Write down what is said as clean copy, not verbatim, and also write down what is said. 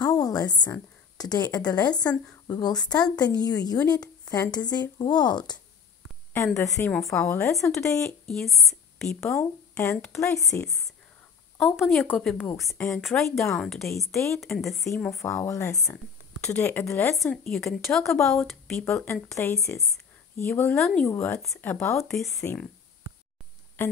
Our lesson. Today at the lesson we will start the new unit Fantasy World. And the theme of our lesson today is people and places. Open your copybooks and write down today's date and the theme of our lesson. Today at the lesson you can talk about people and places. You will learn new words about this theme. And